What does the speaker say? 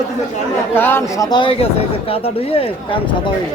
কান সাদা হয়ে গেছে, এই যে কাদা ধুয়ে কান সাদা হয়ে গেছে।